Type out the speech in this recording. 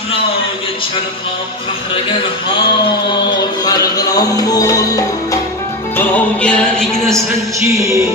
Sahroga chanqoq qahragan xor marg'ilon bo'l, birovga igna sanchib.